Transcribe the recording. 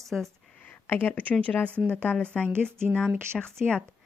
Agar uchinchi rasmni tanlasangiz, dinamik shaxsiyat.